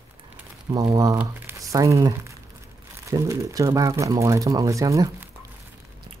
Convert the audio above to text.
Màu xanh này. Chiến chơi ba loại màu này cho mọi người xem nhé.